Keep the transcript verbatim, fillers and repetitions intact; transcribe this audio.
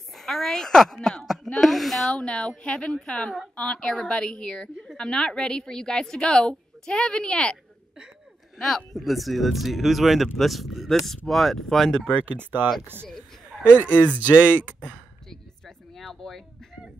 All right? No, no, no, no. Heaven come on everybody here. I'm not ready for you guys to go to heaven yet. No. Let's see, let's see. Who's wearing the, let's, let's spot, find the Birkenstocks. It is Jake. Jake, you're stressing me out, boy.